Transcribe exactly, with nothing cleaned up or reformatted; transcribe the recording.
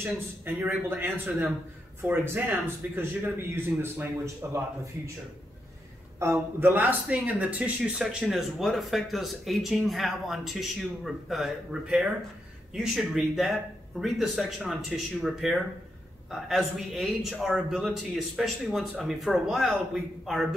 And you're able to answer them for exams because you're gonna be using this language a lot in the future. Uh, the last thing in the tissue section is what effect does aging have on tissue re- uh, repair? You should read that. Read the section on tissue repair. Uh, as we age, our ability, especially once, I mean, for a while, we our ability